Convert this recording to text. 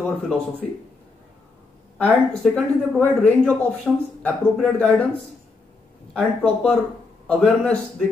Our philosophy. And secondly, they provide range of options, appropriate guidance and proper awareness they